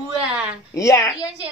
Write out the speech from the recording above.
Buang. Iya. Biyen sik.